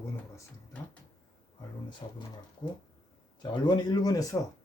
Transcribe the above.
4분으로 갔습니다. R1은 4분으로 갔고, 자, R1은 1분에서.